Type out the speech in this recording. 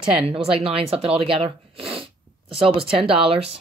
10. It was like 9 something altogether. So it was $10.